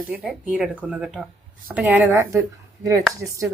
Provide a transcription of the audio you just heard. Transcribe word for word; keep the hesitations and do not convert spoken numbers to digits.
ഇതിന്റെ നീരെടുക്കുന്നത് കേട്ടോ. അപ്പോൾ ഞാനിതാ ഇത് ഇതിൽ വെച്ച് ജസ്റ്റ്.